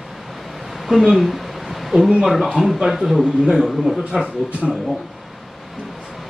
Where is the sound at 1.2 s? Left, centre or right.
Centre.